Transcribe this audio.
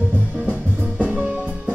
(no speech)